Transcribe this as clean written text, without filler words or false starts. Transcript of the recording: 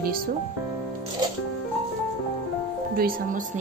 দিছোঁ 2 চামুচ।